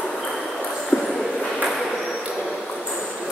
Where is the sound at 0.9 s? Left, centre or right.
Left.